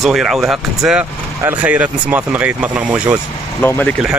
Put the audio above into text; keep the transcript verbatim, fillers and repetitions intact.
زهير عاودها قدا الخيرات نسماث نغيت مثلا موجود. اللهم لك الحمد.